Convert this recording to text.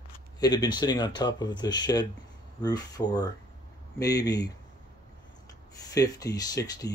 It had been sitting on top of the shed roof for maybe 50, 60